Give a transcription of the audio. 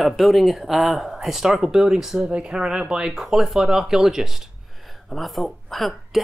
A building, historical building survey carried out by a qualified archaeologist. And I thought, how dare